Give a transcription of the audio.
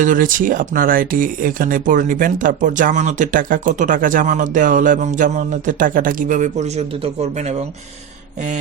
ধরেছি, আপনারা এটি এখানে পড়ে নেবেন। তারপর জামানতের টাকা, কত টাকা জামানত দেওয়া হলো এবং জামানতের টাকাটা কিভাবে পরিশোধিত করবেন এবং